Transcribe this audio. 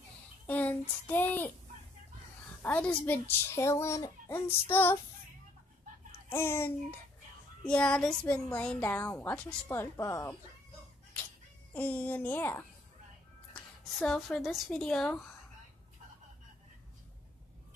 And today, I just been chilling and stuff. And yeah, I just been laying down watching SpongeBob. And yeah. So for this video,